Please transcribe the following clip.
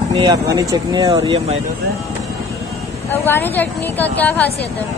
ये अफगानी चटनी है और ये मायोनीज है। अफगानी चटनी का क्या खासियत है?